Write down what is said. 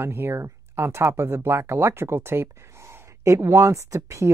On here, on top of the black electrical tape, it wants to peel.